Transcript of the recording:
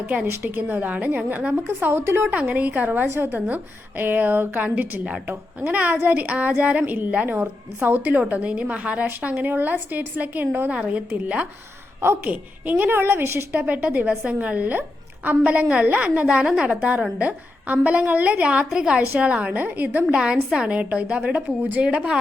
അനുഷ്ഠിക്കുന്നതാണ്. നമുക്ക് സൗത്തിലോട്ട് അങ്ങനെ ഈ കർവാ ചൗത്തൊന്നും കണ്ടിട്ടില്ല കേട്ടോ. അങ്ങനെ ആചാരം ഇല്ല സൗത്തിലോട്ടൊന്നും. ഇനി മഹാരാഷ്ട്ര അങ്ങനെയുള്ള സ്റ്റേറ്റ്സിലൊക്കെ ഉണ്ടോയെന്ന് അറിയത്തില്ല. ഓക്കെ, ഇങ്ങനെയുള്ള വിശിഷ്ടപ്പെട്ട ദിവസങ്ങളിൽ അമ്പലങ്ങളിൽ അന്നദാനം നടത്താറുണ്ട്. അമ്പലങ്ങളിലെ രാത്രി കാഴ്ചകളാണ്. ഇതും ഡാൻസാണ് കേട്ടോ. ഇത് അവരുടെ പൂജയുടെ